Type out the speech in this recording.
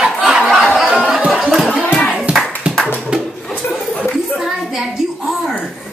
Beside that, you are.